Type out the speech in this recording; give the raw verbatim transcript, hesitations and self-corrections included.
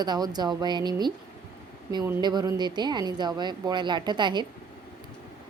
आहोत जाऊबाई आणि मी. मी उंडे भरून देते आणि जाऊबाई पोळ्या लाटत आहेत.